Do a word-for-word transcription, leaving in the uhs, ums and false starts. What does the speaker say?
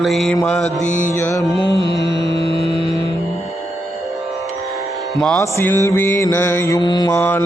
மதியமும் மாசில் வீணையும்.